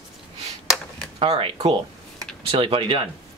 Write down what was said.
All right, cool. Silly putty done.